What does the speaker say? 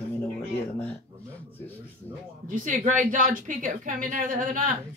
Come in over the other night. Did you see a gray Dodge pickup come in there the other night?